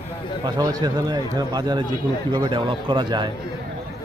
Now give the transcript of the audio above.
পাশাপাশি এখানে বাজারে যে কোনো কীভাবে ডেভেলপ করা যায়।